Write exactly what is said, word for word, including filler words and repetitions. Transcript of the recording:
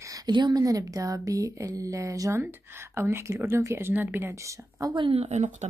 اليوم بدنا نبدأ بالجند أو نحكي الأردن في أجناد بلاد الشام. أول نقطة.